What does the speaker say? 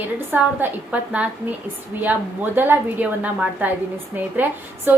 2024ನೇ ಇಸ್ವಿಯ ಮೊದಲ ವಿಡಿಯೋವನ್ನ ಮಾಡ್ತಾ ಇದ್ದೀನಿ ಸ್ನೇಹಿತರೆ. ಸೊ